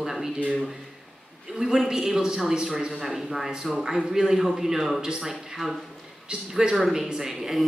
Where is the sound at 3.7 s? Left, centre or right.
Centre.